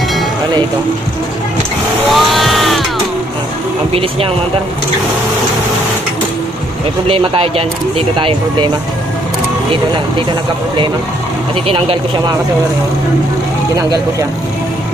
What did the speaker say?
Ano ito? Wow! Ang bilis niya, umandar. May problema tayo dyan. Dito tayo problema. Dito nagka-problema. Kasi tinanggal ko siya mga kasolar. Tinanggal ko siya.